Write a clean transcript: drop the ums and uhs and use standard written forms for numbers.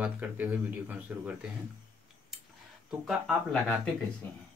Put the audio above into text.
बात करते हुए वीडियो को हम शुरू करते हैं। तुक्का आप लगाते कैसे हैं?